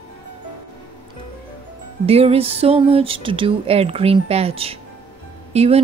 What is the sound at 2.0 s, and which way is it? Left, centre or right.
Speech, centre.